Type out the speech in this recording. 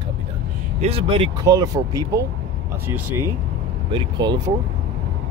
Capitan. This is very colorful people, as you see, very colorful.